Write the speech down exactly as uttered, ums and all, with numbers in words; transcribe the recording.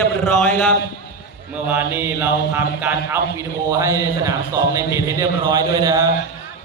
ยบร้อยครับ เมื่อวานนี้เราทำการอัพวิดีโอให้ในสนามสองในเพจให้เรียบร้อยด้วยนะฮะ